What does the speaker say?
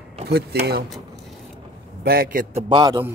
Put them back at the bottom.